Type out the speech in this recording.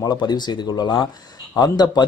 பதிவு செய்து கொள்ளலாம். அந்த